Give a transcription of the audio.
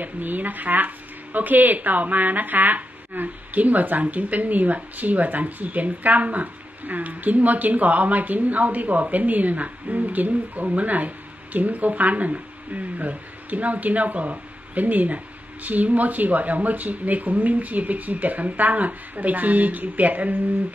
แบบนี้นะคะ โอเค ต่อมานะคะ กิ๋นบ่จ๋างกิ๋นเป๋นหนี้ว่ะ ขี้บ่จ๋างขี้เป๋นกำอะ กิ๋นบ่กิ๋นก็เอามากิ๋น เอาตี้ก็เป๋นหนี้นั่นน่ะ กิ๋นก็เหมือนไอ้กิ๋นก็พันนั่นน่ะ กิ๋นเอากิ๋นเอาก็เป๋นหนี้น่ะ ขี้บ่ขี้ก็เอามาขี้ในขุมมิมขี้ ไปขี้แปดคันตั้งอะ ไปขี้แปดอันเป